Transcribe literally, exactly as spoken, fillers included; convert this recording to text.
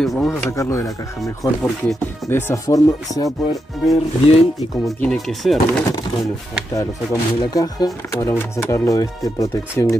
Vamos a sacarlo de la caja mejor porque de esa forma se va a poder ver bien y como tiene que ser, ¿no? Bueno, ahí está, lo sacamos de la caja. Ahora vamos a sacarlo de esta protección que